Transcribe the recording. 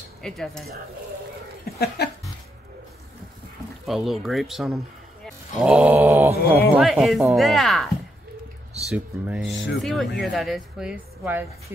It doesn't. Oh, little grapes on them. Oh. What is that? Superman. See what year that is, please. Why?